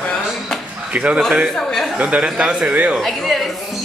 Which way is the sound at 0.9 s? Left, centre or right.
Centre.